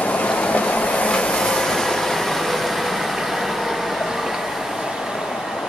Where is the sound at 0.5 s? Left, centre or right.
Left; by 1.9 s centre.